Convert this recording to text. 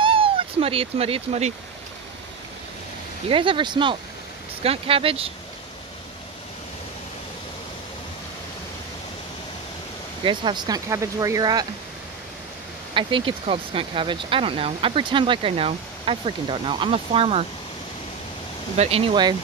It's muddy, it's muddy, it's muddy. You guys ever smell skunk cabbage? You guys have skunk cabbage where you're at? I think it's called skunk cabbage. I don't know. I pretend like I know. I freaking don't know. I'm a farmer. But anyway,